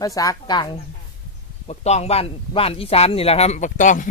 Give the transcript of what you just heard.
ภาษากลาง บักตองบ้านอีสานนี่แหละครับ บักตอง